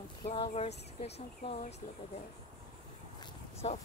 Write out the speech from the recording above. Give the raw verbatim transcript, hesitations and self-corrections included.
Flowers, there's some flowers. Look at that. So.